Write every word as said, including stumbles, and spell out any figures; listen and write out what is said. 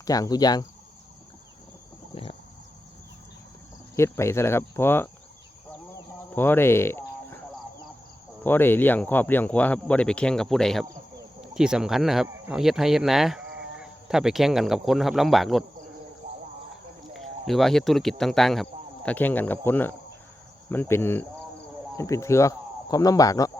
จ้างทุกอย่าง นะครับ เฮ็ดไปซะแล้วครับเพราะ เพราะได้ เพราะได้เลี้ยงครอบเลี้ยงครัวครับบ่ได้ไปแข่งกับผู้ใดครับ ที่สำคัญนะครับเอาเฮ็ดให้เฮ็ดนะ ถ้าไปแข่งกันกับคนนะครับลำบากรถ หรือว่าเฮ็ดธุรกิจต่างๆ ครับ ถ้าแข่งกันกับคนน่ะ มันเป็น มันเป็นถือว่าความลำบากเนาะ